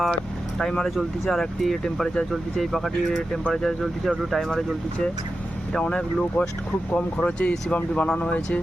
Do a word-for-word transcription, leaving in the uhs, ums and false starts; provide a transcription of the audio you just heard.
টাইমারে চলতেছে আর একটি টেম্পারেচার চলতেছে। এই পাখাটি টেম্পারেচারে চলতেছে আর টাইমারে চলতেছে। এটা অনেক লো কস্ট, খুব কম খরচে এসি পাম্পটি বানানো হয়েছে।